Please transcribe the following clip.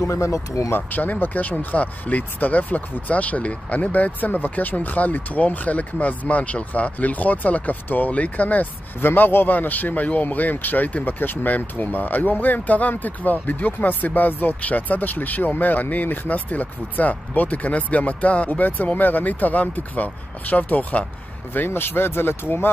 ממנו תרומה. כשאני מבקש ממך להצטרף לקבוצה שלי, אני בעצם מבקש ממך לתרום חלק מהזמן שלך, ללחוץ על הכפתור, להיכנס. ומה רוב האנשים היו אומרים כשהייתי מבקש מהם תרומה? היו אומרים, תרמתי כבר. בדיוק מהסיבה הזאת, כשהצד השלישי אומר, אני נכנסתי לקבוצה, בוא תיכנס גם אתה, הוא בעצם אומר, אני תרמתי כבר, עכשיו תורך. ואם נשווה את זה לתרומה,